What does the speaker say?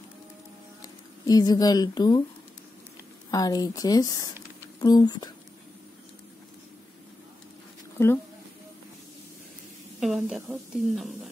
Is equal to RHS proved হলো। এবার দেখো 3 নম্বর।